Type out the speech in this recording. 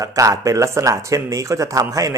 อากาศเป็นลักษณะเช่นนี้ก็จะทำให้ใน